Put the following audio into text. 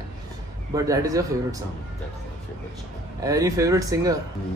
But that is your favorite song. That is my favorite song. Any favorite singer?